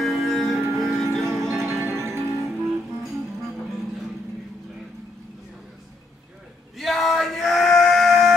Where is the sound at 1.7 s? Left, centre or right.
Right.